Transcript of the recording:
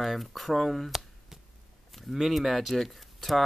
Chrome, MiniMagick,